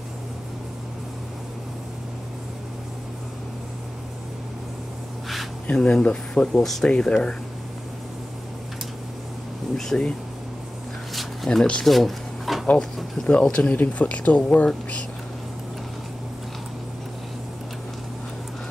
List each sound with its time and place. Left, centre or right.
5.8 s speech: centre
6.6 s speech: centre
6.9 s speech: centre
9.8 s speech: centre
11.1 s a sound: centre
12.7 s speech: centre
13.3 s speech: left